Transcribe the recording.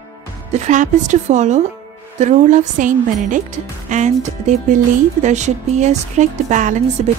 The Trappists follow the rule of Saint Benedict, and they believe there should be a strict balance between